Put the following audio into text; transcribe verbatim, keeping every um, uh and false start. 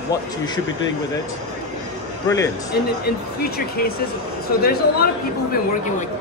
What you should be doing with it. Brilliant. In, in future cases, so there's a lot of people who've been working like.